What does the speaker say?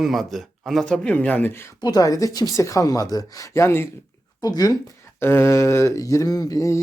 Kalmadı. Anlatabiliyor muyum? Yani bu dairede kimse kalmadı. Yani bugün 20.